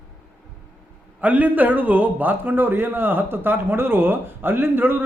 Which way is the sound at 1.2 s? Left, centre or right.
Right.